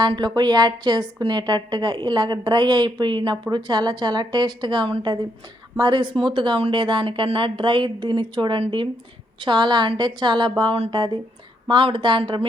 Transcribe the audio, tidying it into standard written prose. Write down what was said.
దాంట్లోకి యాడ్ చేసుకునేటట్టుగా ఇలాగ డ్రై అయిపోయినప్పుడు చాలా చాలా టేస్ట్గా ఉంటుంది. మరి స్మూత్గా ఉండేదానికన్నా డ్రై దీనికి చూడండి, చాలా అంటే చాలా బాగుంటుంది. మామిడి తాండ్ర.